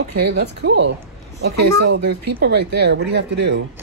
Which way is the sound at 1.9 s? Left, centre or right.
Right.